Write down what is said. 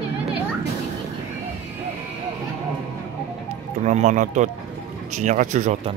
Tus no hmo no tuaj tsis nco qab tsaug zog tag.